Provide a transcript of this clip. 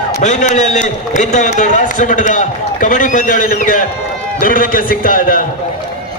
ಮೈನಹಳ್ಳಿಯಲ್ಲಿ ಇಂಥ ಒಂದು ರಾಷ್ಟ್ರ ಮಟ್ಟದ ಕಬಡ್ಡಿ ಪಂದ್ಯಾವಳಿ ನಿಮಗೆ ನೋಡೋದಕ್ಕೆ ಸಿಗ್ತಾ ಇದೆ.